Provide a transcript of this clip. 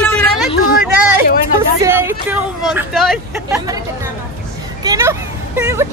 Literal no tuvo nada. O sea, esto es un montón. Que no.